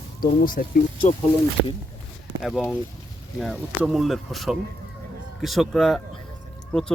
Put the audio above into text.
তরমুজ একটি উচ্চ ফলনশীল এবং উচ্চ মূল্যের ফসল। কৃষকরা প্রচুর।